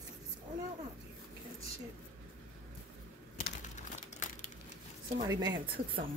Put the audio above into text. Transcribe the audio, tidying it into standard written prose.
What's going on out here? Cat shit. Somebody may have took some.